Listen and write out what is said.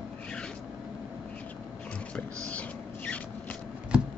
Base.